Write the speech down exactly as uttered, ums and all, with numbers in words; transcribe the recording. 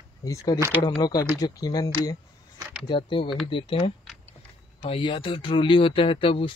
इसका रिपोर्ट हम लोग का अभी जो कीमन दिए जाते हैं वही देते हैं। हाँ, या तो ट्रॉली होता है तब उस।